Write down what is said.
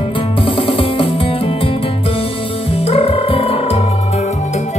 (no speech)